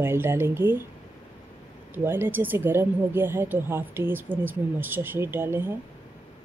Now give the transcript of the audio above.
Oil डालेंगे। तो oil अच्छे से गर्म हो गया है तो हाफ टी स्पून इसमें मस्टर्ड सीड डाले हैं।